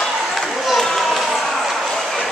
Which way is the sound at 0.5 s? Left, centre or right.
Centre.